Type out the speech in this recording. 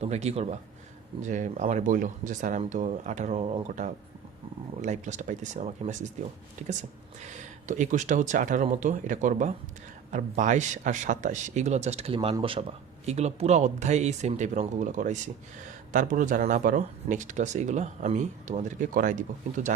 তোমরা কী করবা যে আমার বইলো যে স্যার আমি তো 18 অঙ্কটা লাইভ ক্লাসটা পাইতেছি, আমাকে মেসেজ দিও, ঠিক আছে? তো 21টা হচ্ছে 18-র মতো, এটা করবা। আর 22 আর 27 এগুলো জাস্ট খালি মান বসাবা। এগুলো পুরো অধ্যায় এই সেম টাইপের অঙ্কগুলো করাইছি। তারপরেও যারা না পারো নেক্সট ক্লাসে এগুলো আমি তোমাদেরকে করাই দিব। কিন্তু যারা